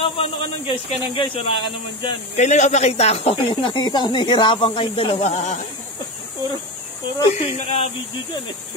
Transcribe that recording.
Paano ka ng guys ka ng guys? Wala ka naman dyan. Kailan mapakita ko? Yung nakita ko nahihirapan kayong dalawa. Puro yung naka-video dyan eh.